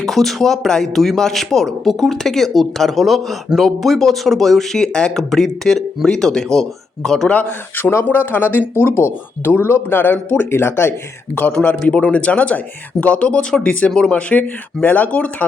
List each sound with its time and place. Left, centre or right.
0.0 s speech: centre
7.8 s speech: left
10.5 s speech: left
11.3 s a man's voice: left